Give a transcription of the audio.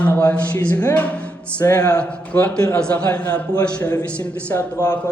6Г. Це квартира загальною площею 82.